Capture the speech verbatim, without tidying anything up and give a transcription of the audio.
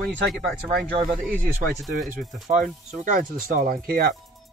When you take it back to Range Rover, the easiest way to do it is with the phone. So we'll go into the Starline Key app.